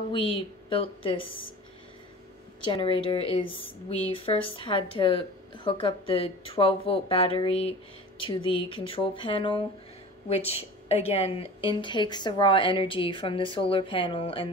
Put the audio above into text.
We built this generator is we first had to hook up the 12-volt battery to the control panel, which again intakes the raw energy from the solar panel and